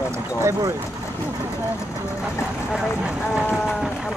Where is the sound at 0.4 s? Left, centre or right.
Right.